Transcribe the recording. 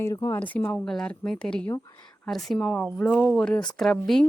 இருக்கும். அரிசி மாவு உங்கள் எல்லாருக்குமே தெரியும். அரிசி மாவு அவ்வளோ ஒரு ஸ்க்ரப்பிங்.